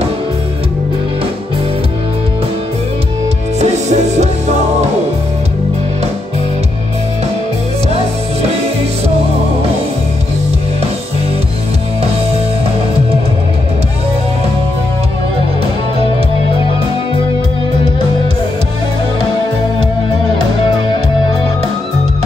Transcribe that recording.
Chci se zvednout ze svých snů.